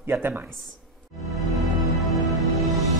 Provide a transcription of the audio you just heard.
e até mais.